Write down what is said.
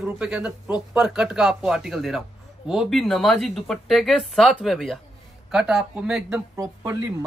रुपए के अंदर प्रॉपर कट का आपको आर्टिकल दे रहा हूँ, वो भी नमाजी दुपट्टे के साथ में भैया। कट आपको मैं एकदम प्रॉपरली।